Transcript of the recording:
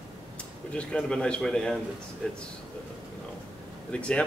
Which is kind of a nice way to end. It's an example.